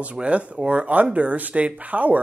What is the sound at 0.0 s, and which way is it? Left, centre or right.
Speech, right.